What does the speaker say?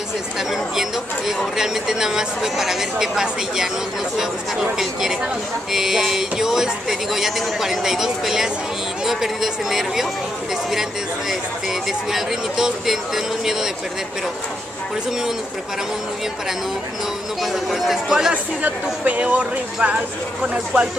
Se está mintiendo o realmente nada más sube para ver qué pasa y ya no sube a buscar lo que él quiere. Yo digo, ya tengo 42 peleas y no he perdido ese nervio de subir antes, de subir al ring, y todos tenemos miedo de perder, pero por eso mismo nos preparamos muy bien para no pasar por estas cosas. ¿Cuál ha sido tu peor rival con el cual tú